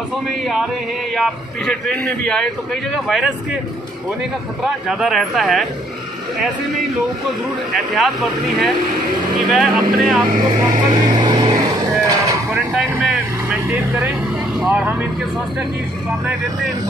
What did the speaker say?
बसों में ही आ रहे हैं या पीछे ट्रेन में भी आए तो कई जगह वायरस के होने का खतरा ज़्यादा रहता है। तो ऐसे में ही लोगों को ज़रूर एहतियात बरतनी है कि वह अपने आप को प्रॉपरली क्वारंटाइन में मेंटेन करें और हम इनके स्वास्थ्य की शुभकामनाएं देते हैं।